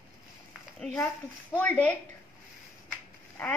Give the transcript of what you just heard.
We have to fold it.